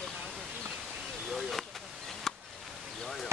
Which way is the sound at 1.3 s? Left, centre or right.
Centre.